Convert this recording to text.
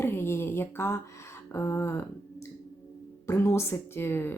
Яка приносить.